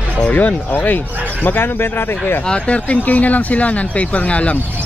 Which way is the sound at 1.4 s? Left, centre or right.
Left.